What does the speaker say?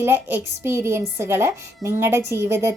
എക്സ്പീരിയൻസുകൾ നിങ്ങളുടെ ജീവിതത്തിൽ.